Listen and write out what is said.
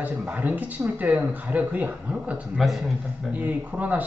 사실 마른 기침일 때는 가래가 거의 안 나올 것 같은데. 맞습니다. 네. 이 코로나.